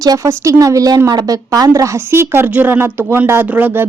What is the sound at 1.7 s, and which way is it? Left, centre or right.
Speech, right.